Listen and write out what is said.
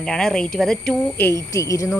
ആണ്. റേറ്റ് വരുന്നത് 280.